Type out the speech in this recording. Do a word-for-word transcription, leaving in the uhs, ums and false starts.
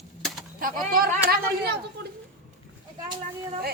থাকো, তোর কাড়া করিস না, তো করিস।